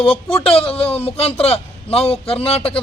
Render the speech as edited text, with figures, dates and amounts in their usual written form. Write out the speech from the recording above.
ಒಕ್ಕೂಟದ ಮುಖಾಂತರ ನಾವು ಕರ್ನಾಟಕದ.